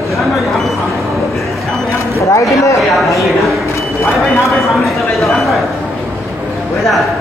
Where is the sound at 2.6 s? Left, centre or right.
Left.